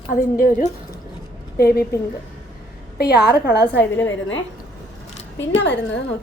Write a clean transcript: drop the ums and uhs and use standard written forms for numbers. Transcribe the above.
അതിന്റെ ഒരു baby pink. അപ്പോൾ ഈ 6 കളേഴ്സാണ് ഇതിൽ വരുന്നത്. പിന്നെ വരുന്നത് നോക്കി.